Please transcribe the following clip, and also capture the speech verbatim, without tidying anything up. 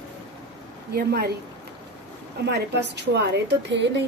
ये हमारी हमारे पास छुआरे तो थे नहीं।